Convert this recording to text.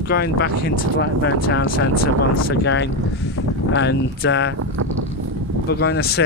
Going back into Blackburn Town Centre once again, and we're going to see.